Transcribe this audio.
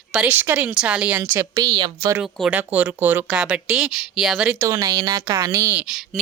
పరిష్కరించాలి అని చెప్పి ఎవ్వరూ కూడా కోరుకోరు. కాబట్టి ఎవరితోనైనా కానీ.